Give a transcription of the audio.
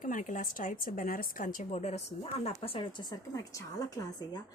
మనకి ఇలా stripes Banaras Kanchi border వస్తుంది. And upper side వచ్చేసరికి మనకి చాలా క్లాసీగా.